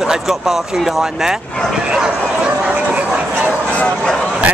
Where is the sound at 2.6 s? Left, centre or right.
Right.